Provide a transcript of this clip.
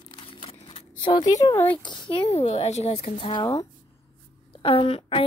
So these are really cute, as you guys can tell. I